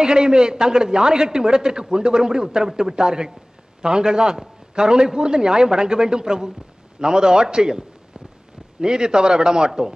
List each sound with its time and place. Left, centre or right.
0.0 s a man's voice: centre
8.8 s a man's voice: centre